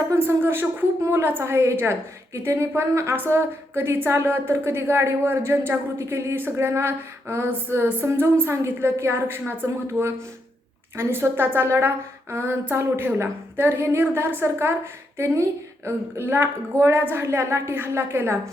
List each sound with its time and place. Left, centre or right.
0.2 s a woman's voice: right